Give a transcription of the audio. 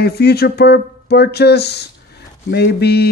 Future purchase, maybe.